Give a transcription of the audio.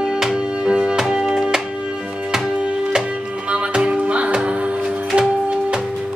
Mama.